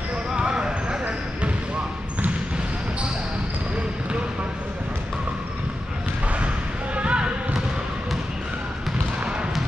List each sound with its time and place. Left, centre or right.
0.4 s basketball bounce: right
7.0 s music: right